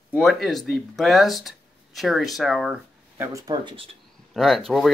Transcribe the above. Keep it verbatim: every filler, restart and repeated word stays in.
What is the best cherry sour that was purchased? All right, so what we